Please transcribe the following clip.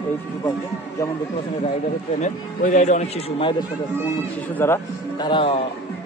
এই শিশু পার্কে। যেমন দেখতে পাচ্ছেন রাইড আছে ট্রেনের, ওই রাইডে অনেক শিশু মায়েদের সাথে শিশু যারা, তারা।